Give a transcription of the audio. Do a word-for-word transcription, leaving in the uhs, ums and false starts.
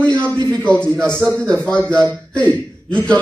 We have difficulty in accepting the fact that, hey, you can.